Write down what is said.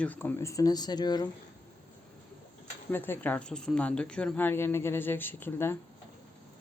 Yufkamı üstüne seriyorum. Ve tekrar sosumdan döküyorum her yerine gelecek şekilde.